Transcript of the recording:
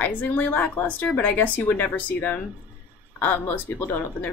Surprisingly lackluster, but I guess you would never see them. Most people don't open their